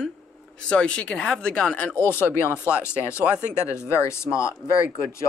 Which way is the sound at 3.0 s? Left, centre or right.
Left.